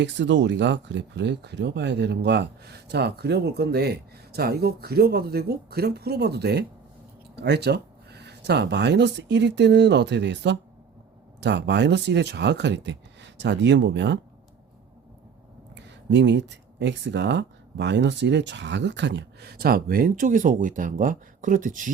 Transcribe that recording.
X도 우리가 그래프를 그려봐야 되는 거야. 자, 그려볼 건데, 자, 이거 그려봐도 되고 그냥 풀어봐도 돼. 알죠? 자, 마이너스 1일 때는 어떻게 되겠어? 자, 마이너스 1의 좌극한일 때. 자, 니은 보면 limit x가 마이너스 1의 좌극한이야. 자, 왼쪽에서 오고 있다는 거야. 그럴 때.